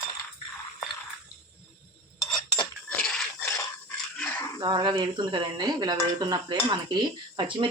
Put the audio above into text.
దోరగా వేగుతుంది కదండి. ఇలా వేగుతున్నప్పుడే మనకి పచ్చిమిర్చి.